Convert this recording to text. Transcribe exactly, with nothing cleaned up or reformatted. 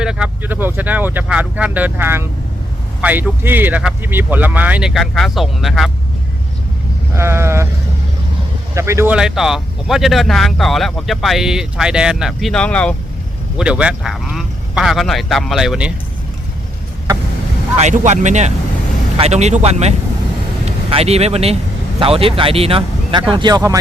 นะครับยุทธพงศ์ Channel จะพาทุกท่านเดินทาง ไปทุกที่นะครับ ที่มีผลไม้ในการค้าส่งนะครับ เอ่อ จะไปดูอะไรต่อ ผมว่าจะเดินทางต่อแล้ว ผมจะไปชายแดนน่ะ พี่น้องเรา โอ้เดี๋ยวแวะถามป้าเขาหน่อยตำอะไรวันนี้ ครับขายทุกวันไหมเนี่ย ขายตรงนี้ทุกวันไหม ขายดีไหมวันนี้เสาร์อาทิตย์ขายดีเนาะนักท่องเที่ยวเข้ามา